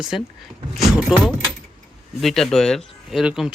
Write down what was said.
ছোট দুইটা ডয়ের এরকম।